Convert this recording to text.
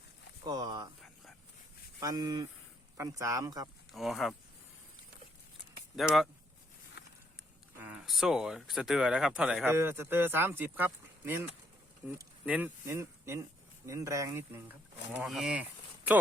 ก็1,300ครับ อ๋อครับ เดี๋ยวก็ โซ่สเตอร์นะครับ เท่าไหร่ครับ สเตอร์30ครับ เน้น เน้น เน้นเน้นเน้นแรงนิดหนึ่งครับ อ๋อครับ นี่